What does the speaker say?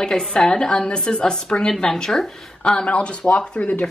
Like I said, and this is a spring adventure, and I'll just walk through the different